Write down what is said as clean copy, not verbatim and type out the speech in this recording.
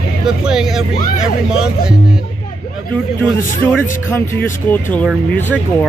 They're playing every month, and then Do the students come to your school to learn music, or?